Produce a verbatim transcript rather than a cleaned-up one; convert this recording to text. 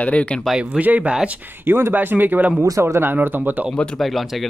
ಆದರೆ you can buy Vijay batch. ಈ ಒಂದು ಬ್ಯಾಚ್ ನಿಮಗೆ ಕೇವಲ ಮೂರು ಸಾವಿರದ ನಾನ್ನೂರ ತೊಂಬತ್ತ ಒಂಬತ್ತು ರೂಪಾಯಿಗೆ ಲಾಂಚ್ ಆಗಿರುತ್ತೆ.